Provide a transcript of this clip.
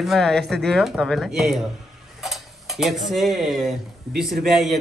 यस्तै दियो तपाईँलाई? यही हो, 120 रुपियाँ।